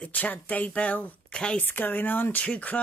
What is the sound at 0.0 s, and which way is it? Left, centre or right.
Speech, left.